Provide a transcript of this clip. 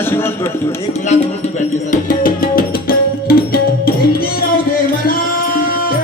आशीर्वाद भेटतो, 1 लाख रुपये भेटले सारखे. राहू दे मला.